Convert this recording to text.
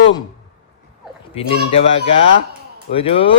പിന്നെ എന്റെ വക ഒരു.